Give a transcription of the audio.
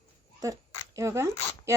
तर हे बघा, या.